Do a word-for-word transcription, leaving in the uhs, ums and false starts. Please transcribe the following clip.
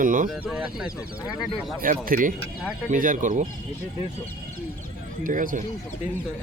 জন্য F three measure করব, ঠিক আছে।